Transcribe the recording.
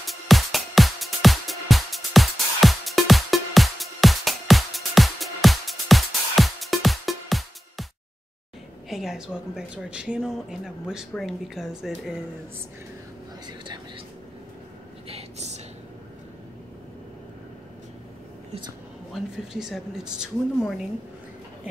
Hey guys, welcome back to our channel, and I'm whispering because it is, let me see what time it is. It's 1:57. It's 2 in the morning.